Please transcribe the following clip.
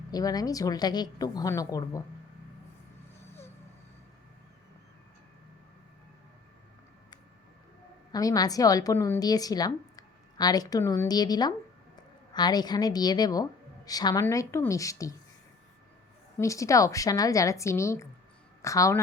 এবার আমি ঝোলটাকে একটু ঘন করব। আমি মাছে অল্প নুন দিয়েছিলাম, আর একটু নুন দিয়ে দিলাম। আর এখানে দিয়ে দেব সামান্য একটু মিষ্টি। মিষ্টিটা অপশানাল, যারা চিনি খাও না।